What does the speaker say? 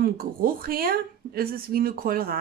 Geruch her ist es wie eine Kohlrabi.